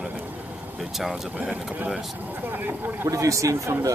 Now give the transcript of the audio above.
Another big challenge up ahead in a couple of days. What have you seen from the